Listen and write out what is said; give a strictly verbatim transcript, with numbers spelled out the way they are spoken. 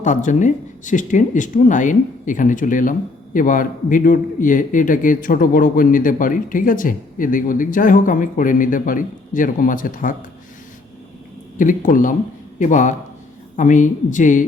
তার জন্যে sixteen is to nine এখানে চলে এলাম। এবার ভিডিও ইয়ে এটাকে ছোট বড় করে নিতে পারি, ঠিক আছে, এদিক ওদিক যাই হোক আমি করে নিতে পারি, যেরকম আছে থাক। ক্লিক করলাম। এবার আমি যে।